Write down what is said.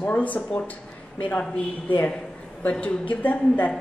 Moral support may not be there, but to give them that